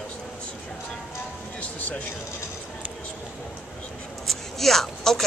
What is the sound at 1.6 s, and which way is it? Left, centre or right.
Vehicle, left.